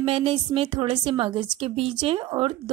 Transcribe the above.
मैंने इसमें थोड़े से मगज के बीज है और